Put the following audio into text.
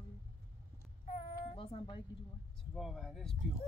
بازم باید گیر اومد. چه باورش بی.